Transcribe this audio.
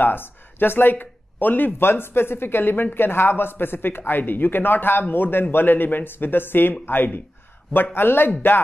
Just like only one specific element can have a specific ID. You cannot have more than one element with the same ID. But unlike DAM,